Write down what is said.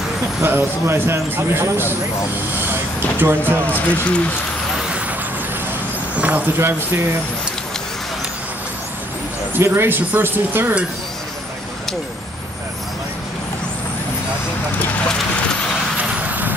Uh-oh, somebody's having some issues. Jordan's having some issues. Coming off the driver's stand. It's a good race for first through third.